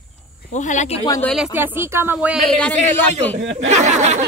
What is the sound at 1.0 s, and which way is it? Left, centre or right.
Speech, centre.